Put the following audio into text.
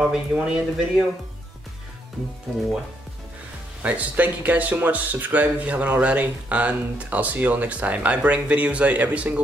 Harvey, you want to end the video? Good boy. Alright, so thank you guys so much. Subscribe if you haven't already, and I'll see you all next time. I bring videos out every single